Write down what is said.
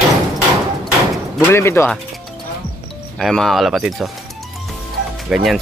Bumili ng pinto ha. Ayan mga kalapatids, oh. Ganyan.